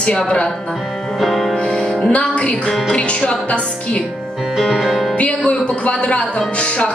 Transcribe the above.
Обратно. Накрик кричу от тоски. Бегаю по квадратам.